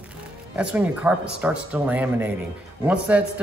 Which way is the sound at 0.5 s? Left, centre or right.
Centre.